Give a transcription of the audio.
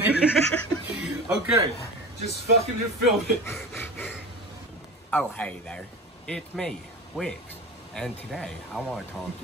Okay, just fucking film it. Oh, hey there. It's me, Wicks, and today I want to talk to